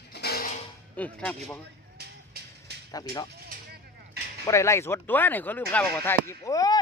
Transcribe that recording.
ทางพี้บ่ ทางพี้เนาะ บ่ได้ไลฟ์สดตัวนี่ เขาลืมข้าวว่าขอถ่ายคลิป โอ้